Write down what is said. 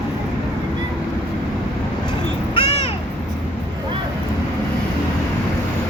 (no speech)